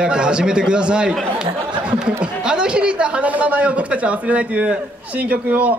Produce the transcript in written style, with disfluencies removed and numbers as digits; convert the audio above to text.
早く始めてください。あの日見た花の名前を僕たちは忘れないという新曲を。